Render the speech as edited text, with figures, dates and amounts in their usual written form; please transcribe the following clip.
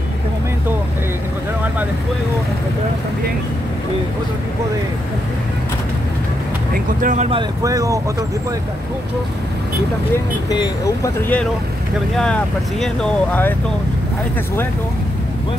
En este momento encontraron armas de fuego, encontraron también otro tipo de... Encontraron armas de fuego, otro tipo de cartuchos y también un patrullero que venía persiguiendo a este sujeto.